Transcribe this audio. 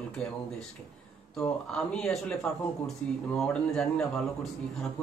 দলকে এবং দেশকে। তো আমি আসলে পারফর্ম করছি মোহামেডানে, জানি না ভালো করছি কি খারাপ।